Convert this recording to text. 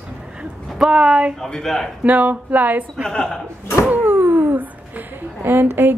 Bye. I'll be back. No, lies. Ooh. And a